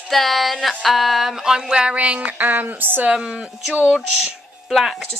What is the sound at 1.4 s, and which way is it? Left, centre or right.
Speech, centre.